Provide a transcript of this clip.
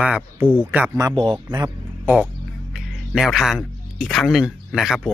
ว่าปู่กลับมาบอกนะครับ ออกแนวทางอีกครั้งหนึ่งนะครับผม